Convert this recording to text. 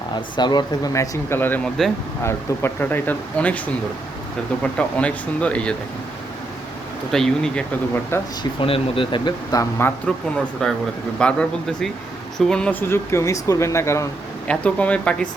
আর সালোয়ার থাকবে ম্যাচিং কালারের মধ্যে। আর দোপাট্টাটা এটার অনেক সুন্দর, এটার দোপাট্টা অনেক সুন্দর। এই যে দেখেন, ওটা ইউনিক একটা দোপাট্টা, শিফনের মধ্যে থাকবে, তা মাত্র 1500 টাকা করে থাকবে। বারবার বলতেছি, সুবর্ণ সুযোগ কেউ মিস করবেন না, কারণ এত কমে পাকিস্তান।